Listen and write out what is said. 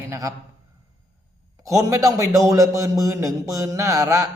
นะครับ คนไม่ต้องไปดูเลยปืนมือหนึ่งปืนหน้าระ